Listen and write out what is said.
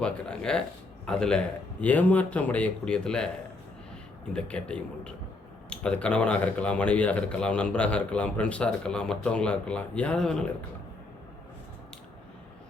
பார்க்குறாங்க. அதில் ஏமாற்றம் அடையக்கூடியதில் இந்த கேட்டையும் ஒன்று. அது கணவனாக இருக்கலாம், மனைவியாக இருக்கலாம், நண்பராக இருக்கலாம், ஃப்ரெண்ட்ஸாக இருக்கலாம், மற்றவங்களாக இருக்கலாம், யாராக வேணாலும் இருக்கலாம்.